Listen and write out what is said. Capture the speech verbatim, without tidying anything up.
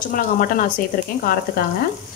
பச்சை மிளகா மட்டும் நான் சேர்த்துருக்கேன் காரத்துக்காக.